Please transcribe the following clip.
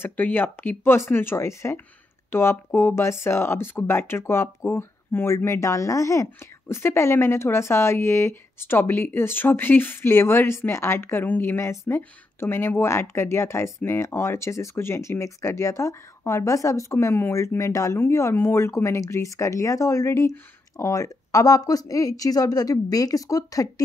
सकते हो, ये आपकी पर्सनल चॉइस है। तो आपको बस अब इसको बैटर को आपको मोल्ड में डालना है। उससे पहले मैंने थोड़ा सा ये स्ट्रॉबेरी फ्लेवर इसमें ऐड करूँगी मैं इसमें, तो मैंने वो ऐड कर दिया था इसमें और अच्छे से इसको जेंटली मिक्स कर दिया था। और बस अब इसको मैं मोल्ड में डालूँगी और मोल्ड को मैंने ग्रीस कर लिया था ऑलरेडी। और अब आपको इसमें एक चीज़ और बताती हूँ, बेक इसको 30